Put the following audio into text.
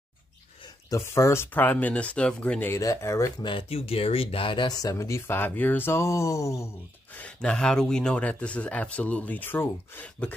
The first Prime Minister of Grenada, Eric Matthew Gairy, died at 75 years old. Now, how do we know that this is absolutely true? Because